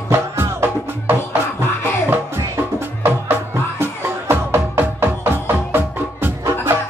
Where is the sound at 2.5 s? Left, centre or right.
Right.